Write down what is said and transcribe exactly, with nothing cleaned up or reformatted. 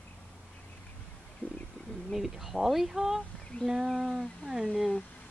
Maybe hollyhock? No, I don't know.